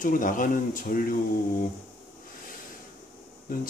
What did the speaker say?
쪽으로 나가는 전류는.